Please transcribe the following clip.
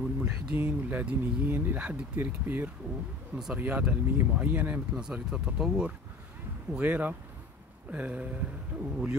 والملحدين واللادينيين إلى حد كتير كبير، ونظريات علمية معينة مثل نظرية التطور وغيرها. واليوم.